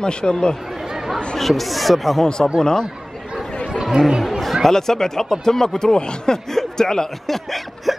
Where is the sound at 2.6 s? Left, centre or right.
Left.